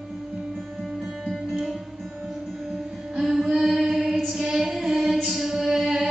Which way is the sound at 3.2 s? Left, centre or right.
Centre.